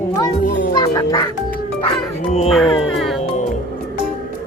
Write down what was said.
우와.